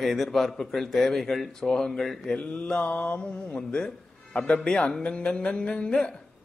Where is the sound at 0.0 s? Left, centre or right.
Centre.